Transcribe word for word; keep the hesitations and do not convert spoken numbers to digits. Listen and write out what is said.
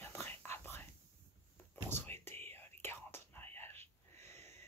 Viendrai après pour souhaiter euh, les quarante ans de mariage.